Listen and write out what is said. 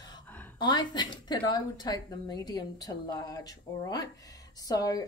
I think that I would take the medium to large, all right? So